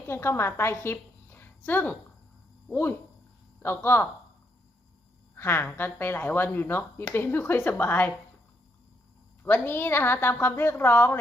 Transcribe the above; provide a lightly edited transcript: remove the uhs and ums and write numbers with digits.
กันเข้ามาใต้คลิป ซึ่ง อุ้ย เราก็ ห่างกันไปหลายวันอยู่เนาะพี่เป้ไม่ค่อยสบาย วันนี้นะคะตามคำเรียกร้อง